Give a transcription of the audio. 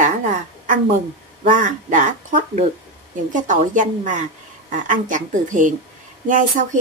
Đã là ăn mừng và đã thoát được những cái tội danh mà ăn chặn từ thiện. Ngay sau khi.